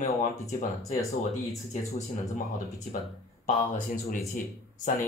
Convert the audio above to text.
没有玩笔记本，这也是我第一次接触性能这么好的笔记本，8核心处理器，30。